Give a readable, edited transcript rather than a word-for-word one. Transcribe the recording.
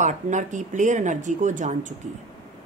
Partner की player energy को जान चुकी है।